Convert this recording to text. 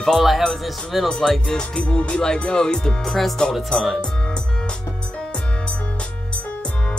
If all I had was instrumentals like this, people would be like, yo, he's depressed all the time.